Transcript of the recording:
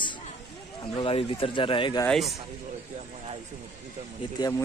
हम लोग अभी भीतर जा रहे हैं गाइस। এতিয়া মই।